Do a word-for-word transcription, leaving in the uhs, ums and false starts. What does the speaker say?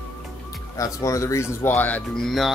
That's one of the reasons why I do not